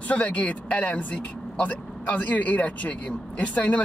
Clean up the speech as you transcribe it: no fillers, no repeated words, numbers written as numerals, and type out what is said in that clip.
Szövegét elemzik az érettségin. És szerintem